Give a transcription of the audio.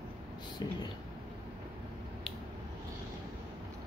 Let's see.